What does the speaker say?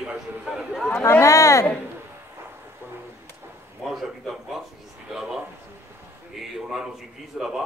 À Jérusalem. Amen. Moi, j'habite en France, je suis de là-bas, et on a nos églises là-bas.